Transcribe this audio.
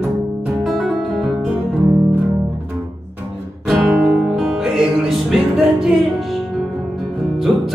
Végül is mindegy is. Tudtam.